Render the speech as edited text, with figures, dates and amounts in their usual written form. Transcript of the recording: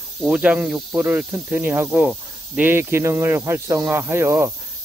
오장육부를 튼튼히 하고 뇌 기능을 활성화하여